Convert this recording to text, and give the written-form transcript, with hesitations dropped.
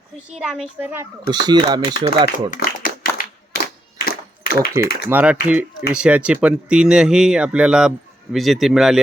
खुशी रामेश्वर राठोड. खुशी Rameshwar Rathod. Okay. Marathi विषयाचे पण तीनही आपल्याला विजेते मिळाले.